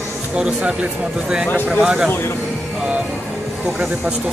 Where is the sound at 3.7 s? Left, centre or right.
Right.